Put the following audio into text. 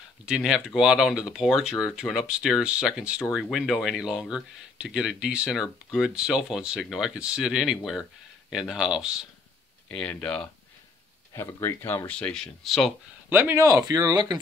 Didn't have to go out onto the porch or to an upstairs second story window any longer to get a decent or good cell phone signal. I could sit anywhere in the house and have a great conversation. So let me know if you're looking.